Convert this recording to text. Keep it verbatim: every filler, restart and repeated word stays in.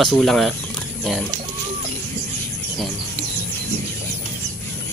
Pasulang ha. Yan. Yan.